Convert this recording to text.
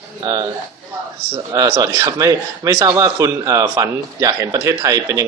สวัสดีครับไม่ทราบว่าคุณฝันอยากเห็นประเทศไทยเป็นยัง